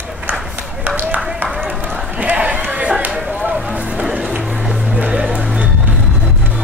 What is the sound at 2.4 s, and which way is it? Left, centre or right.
Chatter, centre.